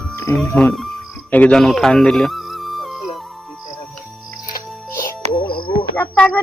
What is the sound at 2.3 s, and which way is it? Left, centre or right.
Music, centre.